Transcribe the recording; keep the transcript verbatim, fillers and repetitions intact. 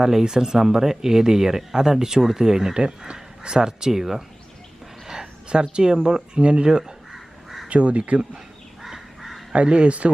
Licence number, ഏത് year, അത് അടിച്ചു കൊടുത്തു കഴിഞ്ഞിട്ട് സെർച്ച് ചെയ്യുക. സെർച്ച് ചെയ്യുമ്പോൾ ഇങ്ങനൊരു ചോദിക്കും. അതിൽ എസ്.